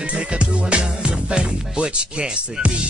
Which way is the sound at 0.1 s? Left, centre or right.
Right.